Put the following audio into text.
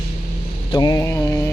Itong